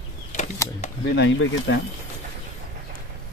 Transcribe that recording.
Bên này bên cái 8.